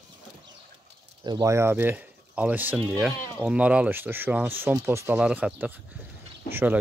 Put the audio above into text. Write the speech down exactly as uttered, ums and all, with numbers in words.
E, bayağı bir alışsın diye. Onlara alıştı. Şu an son postaları kattık. Şöyle.